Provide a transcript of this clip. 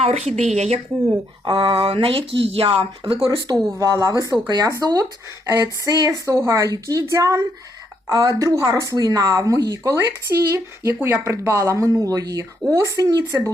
Орхідея, на якій я використовувала високий азот, це Сога Юкідіан. Друга рослина в моїй колекції, яку я придбала минулої осені, це